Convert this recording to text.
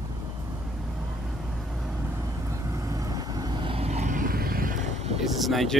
This is Nigeria.